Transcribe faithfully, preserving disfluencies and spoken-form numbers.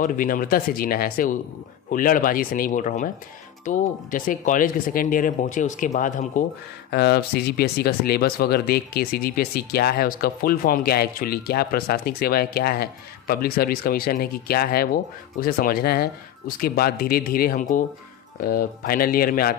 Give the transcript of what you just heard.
और विनम्रता से जीना है, ऐसे हुल्लड़बाजी से नहीं बोल रहा हूँ मैं। तो जैसे कॉलेज के सेकेंड ईयर में पहुँचे, उसके बाद हमको सी G P S C का सिलेबस वगैरह देख के सी G P S C क्या है, उसका फुल फॉर्म क्या है, एक्चुअली क्या प्रशासनिक सेवा है, क्या है public service commission है कि क्या है, वो उसे समझना है। उसके बाद धीरे धीरे हमको फाइनल ईयर में आते।